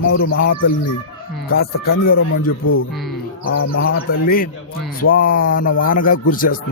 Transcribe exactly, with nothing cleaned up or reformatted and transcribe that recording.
అమ్మవారు మహాతల్లిని కాస్త కన్నుదరమని చెప్పు. ఆ మహాతల్లి స్వాన వానగా కురిసేస్తుంది.